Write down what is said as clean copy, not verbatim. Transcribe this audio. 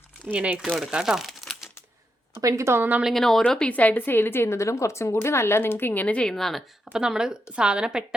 ഇങ്ങനെ ഇട്ട് കൊടുക്കാം കേട്ടോ. അപ്പോൾ എനിക്ക് തോന്നുന്നു നമ്മളിങ്ങനെ ഓരോ പീസായിട്ട് സെയിൽ ചെയ്യുന്നതിലും കുറച്ചും കൂടി നല്ലത് നിങ്ങൾക്ക് ഇങ്ങനെ ചെയ്യുന്നതാണ്. അപ്പോൾ നമ്മുടെ സാധനം പെട്ടെന്ന്.